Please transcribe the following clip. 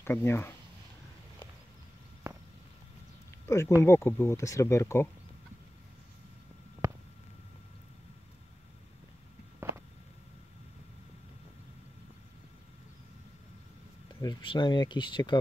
Dnia. Dość głęboko było te sreberko. Także przynajmniej jakiś ciekawy.